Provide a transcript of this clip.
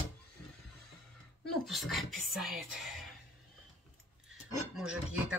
Ну, пускай писает. Может, ей так.